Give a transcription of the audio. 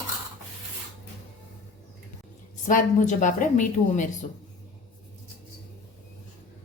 સ્વાદ મુજબ આપણે મીઠું ઉમેરશું.